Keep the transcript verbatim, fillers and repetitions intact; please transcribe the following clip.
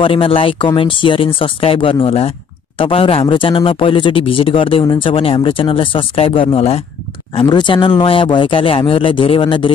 परेमा like, comment, share and subscribe गर्नुहोला। तपाईहरु हाम्रो च्यानलमा पहिलोचोटि भिजिट गर्दै हुनुहुन्छ भने हाम्रो च्यानललाई सब्स्क्राइब गर्नुहोला। हाम्रो च्यानल नयाँ भएकाले हामीहरूलाई धेरैभन्दा धेरै।